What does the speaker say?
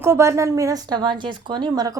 ఇంకో బర్నర్ మీద stove on చేసుకొని మరొక